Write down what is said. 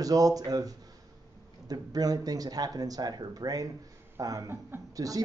Result of the brilliant things that happen inside her brain. So C.